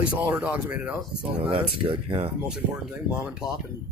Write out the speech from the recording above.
Least all her dogs made it out. That's all that matters. That's good. Yeah. The most important thing, mom and pop and.